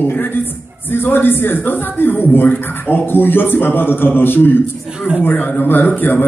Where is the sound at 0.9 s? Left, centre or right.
Left.